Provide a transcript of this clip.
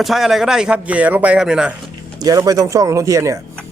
ใช้อะไรก็ได้ครับแหย่ลงไปครับเนี่ยนะแหย่ลงไปตรงช่องหัวเทียนเนี่ย